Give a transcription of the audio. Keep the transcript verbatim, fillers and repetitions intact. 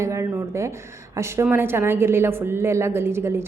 ನೋಡಿದೆ. ಅಷ್ಟರ ಮನೆ ಚೆನ್ನಾಗಿರಲಿಲ್ಲ, ಫುಲ್ ಎಲ್ಲ ಗಲೀಜು ಗಲೀಜು.